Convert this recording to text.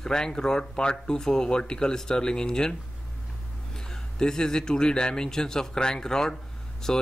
Crank rod part 2 for vertical Stirling engine. This is the 2D dimensions of crank rod. So